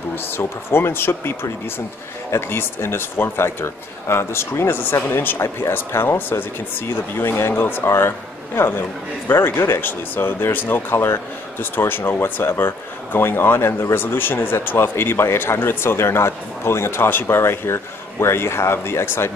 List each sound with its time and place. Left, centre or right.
0.4 s a man's voice: left
5.4 s speech: left
5.8 s a man's voice: left
13.9 s a man's voice: left